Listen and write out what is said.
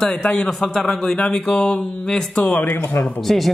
Detalle, nos falta rango dinámico, esto habría que mejorarlo un poquito. Sí, sin